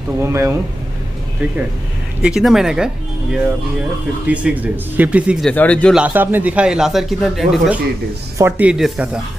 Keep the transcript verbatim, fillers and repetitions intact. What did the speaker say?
तो वो मैं हूँ, ठीक है। ये कितना महीने का है? ये अभी है fifty six days. Fifty six days. और जो लासा आपने दिखा है, लासा कितना? Forty eight days. Forty eight days का था।